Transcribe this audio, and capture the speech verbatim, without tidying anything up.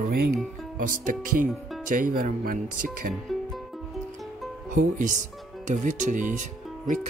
Reign of the King Jayavarman the Second, who is the victory.